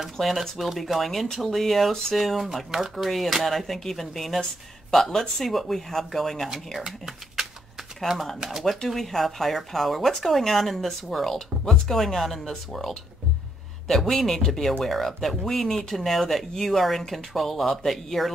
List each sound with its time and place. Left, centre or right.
0.2 s speech: centre
3.1 s speech: centre
8.4 s speech: centre
8.8 s speech: centre
11.3 s speech: centre